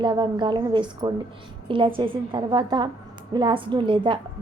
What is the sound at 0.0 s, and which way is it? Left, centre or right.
A woman's voice, centre.